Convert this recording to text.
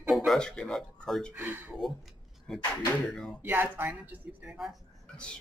Ovechkin, that card's pretty cool. Can it see it or no? Yeah, it's fine. It just keeps doing that. That's